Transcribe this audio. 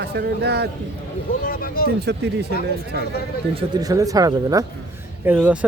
আসলে ওটা 330 হলে ছাড়বে। 330 হলে ছাড়া যাবে না? এই যে দর্শক।